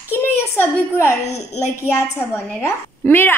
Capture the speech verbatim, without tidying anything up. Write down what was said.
किन यो सबै कुराहरू लाइक याद छ भनेर? मेरो।